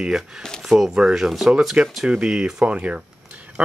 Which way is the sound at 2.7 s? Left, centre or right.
Right.